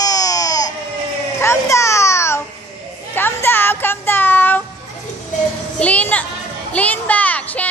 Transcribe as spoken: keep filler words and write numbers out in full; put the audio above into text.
Come down. Come down, come down. Lean, lean back.